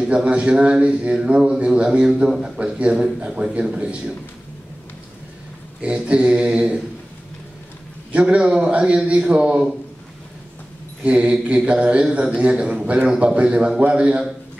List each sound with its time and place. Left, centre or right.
0.0 s a man's voice: right
2.6 s a man's voice: right
5.8 s a man's voice: right
8.1 s a man's voice: right
11.1 s a man's voice: right